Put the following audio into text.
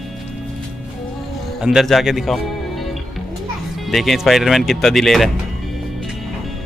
अंदर जाके दिखाओ, देखें स्पाइडरमैन कितना दिलेर है।